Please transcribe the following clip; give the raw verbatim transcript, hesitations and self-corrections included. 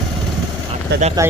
आता दाखा.